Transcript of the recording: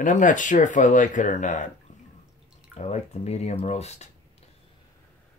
And I'm not sure if I like it or not. I like the medium roast.